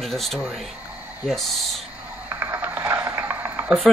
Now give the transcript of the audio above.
To the story. Yes. Our friend.